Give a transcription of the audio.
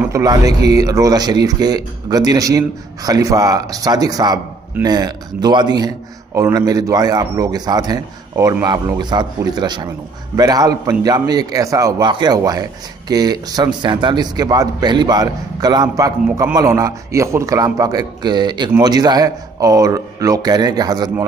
रहमतुल्लाह अलैह की रोज़ा शरीफ के गद्दी नशीन खलीफा सादिक साहब ने दुआ दी हैं और उन्हें मेरी दुआएं आप लोगों के साथ हैं और मैं आप लोगों के साथ पूरी तरह शामिल हूँ। बहरहाल पंजाब में एक ऐसा वाक़या हुआ है कि सन 47 के बाद पहली बार कलाम पाक मुकम्मल होना, ये ख़ुद कलाम पाक एक मोजिज़ा है। और लोग कह रहे हैं कि हज़रत मौलाना।